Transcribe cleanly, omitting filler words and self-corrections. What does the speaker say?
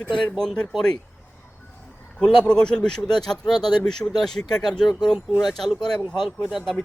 বিতরণের বন্ধের পরেই খুলনা প্রকৌশল বিশ্ববিদ্যালয়ের ছাত্ররা তাদের বিশ্ববিদ্যালয়ের শিক্ষা কার্যক্রম পুনরায় চালু করা এবং হল খুলে দেওয়ার দাবি।